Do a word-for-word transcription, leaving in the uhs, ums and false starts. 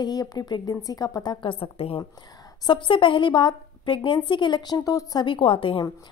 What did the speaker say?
ही अपनी प्रेगनेंसी का पता कर सकते हैं। सबसे पहली बात, प्रेगनेंसी के लक्षण तो सभी को आते हैं।